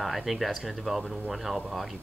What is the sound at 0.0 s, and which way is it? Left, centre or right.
Speech, centre.